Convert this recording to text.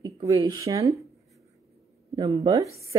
Equation number